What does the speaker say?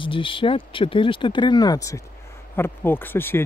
60 413. Артполк соседний.